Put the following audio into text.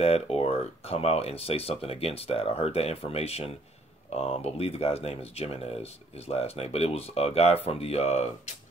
That or come out and say something against that. I heard that information. I believe the guy's name is Jimenez, his last name, but it was a guy from the